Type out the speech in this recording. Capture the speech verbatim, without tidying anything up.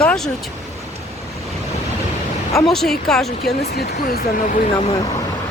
Кажуть, а може, і кажуть, я не слідкую за новинами.